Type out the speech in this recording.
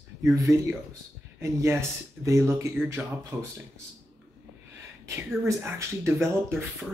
your videos, and yes, they look at your job postings. Caregivers actually develop their first